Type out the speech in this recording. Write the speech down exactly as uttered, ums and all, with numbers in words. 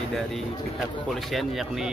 Dari pihak kepolisian yakni.